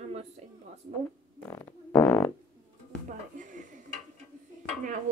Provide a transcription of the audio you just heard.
Almost impossible. But now.